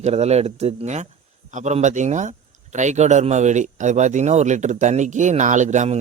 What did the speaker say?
இருக்கிறதெல்லாம் எடுத்துக்கங்க. அப்புறம் பார்த்தீங்கன்னா ட்ரைகோடர்மா வெடி, அது பார்த்தீங்கன்னா 1 லிட்டர் தண்ணிக்கு 4 கிராமுங்க.